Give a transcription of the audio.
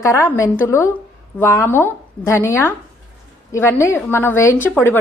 జీలకర్ర, మెంతులు, వాము, ధనియా ఇవన్నీ మనం వేయించి పొడి.